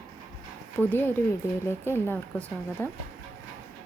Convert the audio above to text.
പുതിയൊരു വീഡിയോയിലേക്ക് എല്ലാവർക്കും സ്വാഗതം.